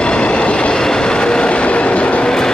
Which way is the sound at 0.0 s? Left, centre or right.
Left.